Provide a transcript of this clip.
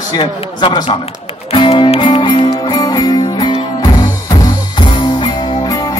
Zapraszamy.